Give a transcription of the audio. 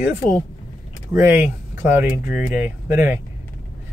Beautiful, gray, cloudy, and dreary day. But anyway,